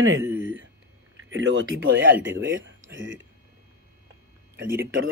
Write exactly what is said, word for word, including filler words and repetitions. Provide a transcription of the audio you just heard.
El, el logotipo de Altec, ¿ves? El, el director.